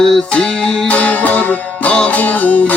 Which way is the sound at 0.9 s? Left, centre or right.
Left.